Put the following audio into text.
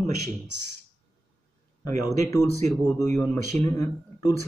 Machines. ನಾವು ಯಾವುದೇ tools ಇರ್ಬೋದು, ಇವನ್ ಮಷಿನ್ ಟೂಲ್ಸ್.